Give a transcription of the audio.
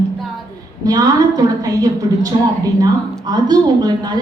ஞானத்தோட கையை பிடிச்சோம் அப்படின்னா அது உங்களை.